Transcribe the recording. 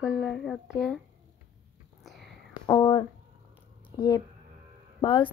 Colour रखे और ये बस।